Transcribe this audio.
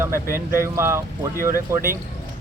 અમે pen ડ્રાઈવમાં audio recording.